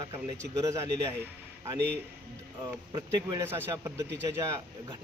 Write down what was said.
करण्याची गरज आलेली आहे आणि प्रत्येक वेळेस अशा पद्धतीच्या ज्या घटना.